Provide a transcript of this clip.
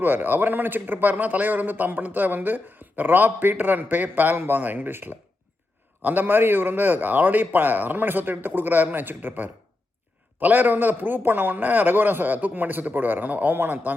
அவர் என்ன நினச்சிக்கிட்டு இருப்பாருன்னா, தலைவர் வந்து தம் பணத்தை வந்து rap Peter and pay பேல்ம்பாங்க இங்கிலீஷில். அந்த மாதிரி இவர் வந்து ஆல்ரெடி அரண்மனை சொத்தை எடுத்து கொடுக்குறாருன்னு நினச்சிக்கிட்டு இருப்பார். தலைவர் வந்து அதை ப்ரூவ் பண்ண உடனே ரகுவரன் தூக்கு மாட்டி செத்து போயிடுவார். ஆனால் அவமானம் தாங்க.